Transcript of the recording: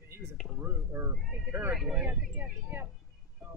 He was in Peru or Paraguay. Yeah.